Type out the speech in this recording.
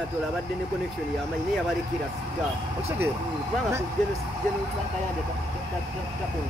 Atola abadde ne connection y'amaanyi, naye yabalekera gap. Okitegeera? Kubanga ku General Kayanja.